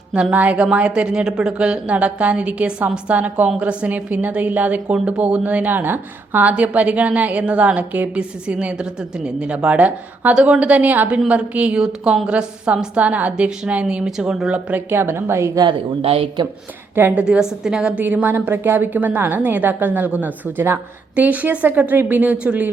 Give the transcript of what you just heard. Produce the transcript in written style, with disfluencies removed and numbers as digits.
നിർണായകമായ തെരഞ്ഞെടുപ്പുകൾ നടക്കാനിരിക്കെ സംസ്ഥാന കോൺഗ്രസിനെ ഭിന്നതയില്ലാതെ കൊണ്ടുപോകുന്നതിനാണ് ആദ്യ പരിഗണന എന്നതാണ് കെപിസിസി നേതൃത്വത്തിന്റെ നിലപാട്. അതുകൊണ്ട് തന്നെ അബിൻ വർക്കിയെ യൂത്ത് കോൺഗ്രസ് സംസ്ഥാന അധ്യക്ഷനായി നിയമിച്ചുകൊണ്ടുള്ള പ്രഖ്യാപനം വൈകാതെ ഉണ്ടായേക്കും. 2 ദിവസത്തിനകം തീരുമാനം പ്രഖ്യാപിക്കുമെന്നാണ് നേതാക്കൾ നൽകുന്ന സൂചന. ദേശീയ സെക്രട്ടറി ബിനു ചുള്ളിയിൽ.